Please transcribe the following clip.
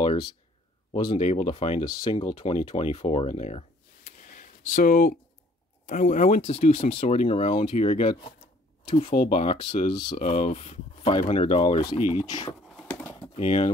Wasn't able to find a single 2024 in there. So I went to do some sorting around here. I got two full boxes of $500 each. And